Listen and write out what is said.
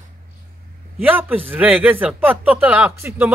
Ya, pues reggae el pa, total aksit no.